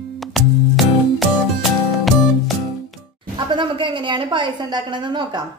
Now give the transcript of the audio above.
അപ്പൊ നമുക്ക് എങ്ങനെയാണ് പായസം ഉണ്ടാക്കണമെന്ന് നോക്കാം.